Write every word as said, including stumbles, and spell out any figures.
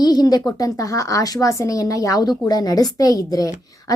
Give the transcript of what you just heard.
ಈ ಹಿಂದೆ ಕೊಟ್ಟಂತಹ ಆಶ್ವಾಸನೆಯನ್ನ ಯಾವುದು ಕೂಡ ನಡೆಸದೇ ಇದ್ರೆ.